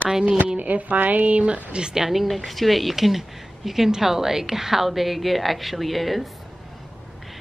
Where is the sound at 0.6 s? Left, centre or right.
Right.